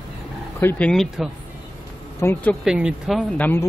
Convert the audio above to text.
거의 100m, 동쪽 100m, 남북.